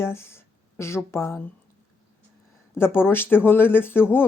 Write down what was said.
Жупан. Запорожці голили всю голову.